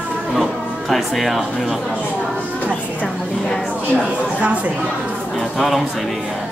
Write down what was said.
哦，较会洗啊，那个。这样好厉害哦！这样洗。嘿啊，头拢洗袂起来。